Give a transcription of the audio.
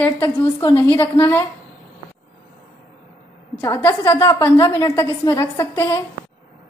देर तक जूस को नहीं रखना है, ज़्यादा से ज़्यादा आप 15 मिनट तक इसमें रख सकते हैं।